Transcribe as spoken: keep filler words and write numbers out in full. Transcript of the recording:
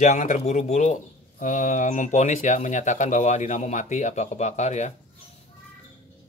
Jangan terburu-buru e, memvonis ya, menyatakan bahwa dinamo mati apa kebakar ya.